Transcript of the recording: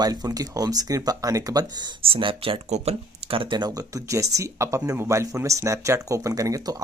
Mobile phone की home screen पर आने के बाद स्नैपचैट को ओपन कर देना होगा। तो जैसे ही आप अपने मोबाइल फोन में स्नैपचैट को ओपन करेंगे तो।